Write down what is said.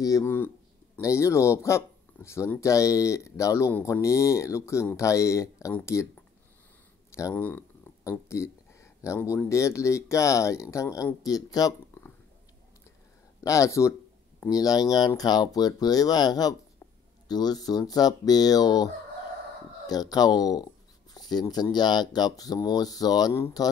ทีมในยุโรปครับ สนใจดาวรุ่งคนนี้ลูกครึ่งไทยอังกฤษ ทั้งอังกฤษทั้งบุนเดสลีกาทั้งอังกฤษครับ ล่าสุดมีรายงานข่าวเปิดเผยว่าครับ จูดศูนย์ซับเบล จะเข้า เซ็นสัญญากับสโมสรทอ